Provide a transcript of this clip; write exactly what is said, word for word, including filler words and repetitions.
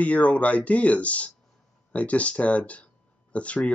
Year-old ideas. I just had a three.